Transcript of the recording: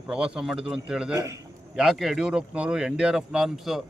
ಪ್ರವಾಸ ಮಾಡಿದ್ರು ಅಂತ ಹೇಳಿದೆ. ಯಾಕೆ ಯಡಿಯೂರಪ್ಪನವರು NDRF norms.